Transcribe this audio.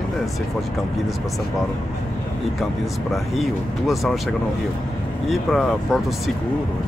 Né? Se for de Campinas para São Paulo e Campinas para Rio, 2 horas chega no Rio. E para Porto Seguro,